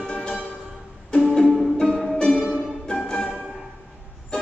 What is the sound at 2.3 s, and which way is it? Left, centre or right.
Music, centre.